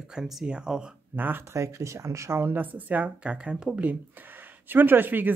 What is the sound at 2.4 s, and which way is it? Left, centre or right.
Speech, right.